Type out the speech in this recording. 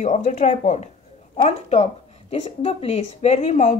Of the tripod. On the top, this is the place where we mount.